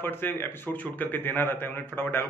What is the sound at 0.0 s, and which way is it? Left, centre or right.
Speech, left.